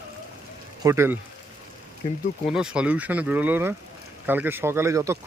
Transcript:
Hotel, কিন্তু কোনো solution বেরোলো না। কালকে সকালে যত।